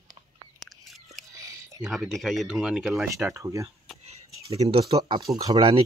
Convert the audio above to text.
यहाँ पे दिखाइए धुआं निकलना स्टार्ट हो गया। लेकिन दोस्तों आपको घबराने